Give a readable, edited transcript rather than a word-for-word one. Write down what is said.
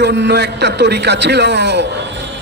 অন্য একটা তরিকা ছিল।